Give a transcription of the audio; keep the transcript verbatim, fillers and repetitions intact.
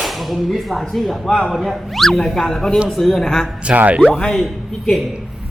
มันคงมี list รายชื่ออะว่าวันเนี้ยมีรายการอะไรบ้างที่ต้องซื้อนะฮะ ใช่ เดี๋ยวให้พี่เก่ง